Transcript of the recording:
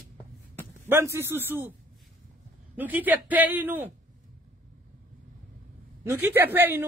Bann ti sousou. Nou kite peyi nou. Nou kite peyi nou.